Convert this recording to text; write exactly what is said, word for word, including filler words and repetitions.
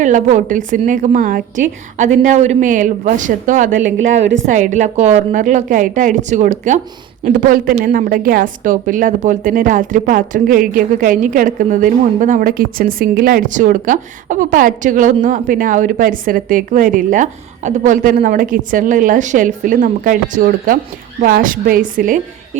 ഉള്ള ബോട്ടിൽസിനെയൊക്കെ മാറ്റി അതിന്റെ ആ ഒരു മേൽവശത്തോ അതല്ലെങ്കിൽ ആ ഒരു സൈഡിൽ ആ കോർണറിലൊക്കെ ആയിട്ട് അടിച്ചു കൊടുക്കുക. ഇതുപോലെ തന്നെ നമ്മുടെ ഗ്യാസ് സ്റ്റോപ്പിൽ, അതുപോലെ തന്നെ രാത്രി പാത്രം കഴുകിയൊക്കെ കഴിഞ്ഞ് കിടക്കുന്നതിന് മുൻപ് നമ്മുടെ കിച്ചൺ സിങ്കിൽ അടിച്ചു കൊടുക്കുക. അപ്പോൾ പാറ്റകളൊന്നും പിന്നെ ആ ഒരു പരിസരത്തേക്ക് വരില്ല. അതുപോലെ തന്നെ നമ്മുടെ കിച്ചണിലുള്ള ഷെൽഫിൽ നമുക്ക് അടിച്ചു കൊടുക്കാം, വാഷ് ബേസിൽ.